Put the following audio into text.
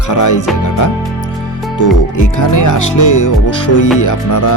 খাড়া এই জায়গাটা। তো এখানে আসলে অবশ্যই আপনারা